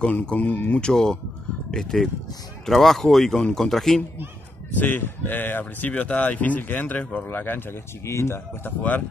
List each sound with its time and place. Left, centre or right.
0.0 s a man's voice: centre
4.7 s speech: left
8.6 s speech: left